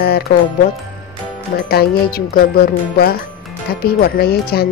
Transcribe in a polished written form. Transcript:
Robot, matanya juga berubah, tapi warnanya cantik.